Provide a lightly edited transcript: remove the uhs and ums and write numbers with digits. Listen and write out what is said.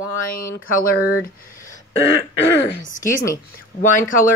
Wine colored, excuse me, wine colored.